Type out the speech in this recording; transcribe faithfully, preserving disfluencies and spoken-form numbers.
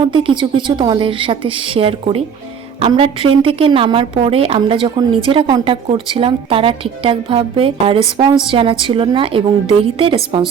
মধ্যে কিছু কিছু তোমাদের সাথে শেয়ার করি। আমরা ট্রেন থেকে নামার পরে আমরা যখন নিজেরা কন্ট্যাক্ট করছিলাম, তারা ঠিকঠাকভাবে রেসপন্স জানাচ্ছিল না এবং দেরিতে রেসপন্স।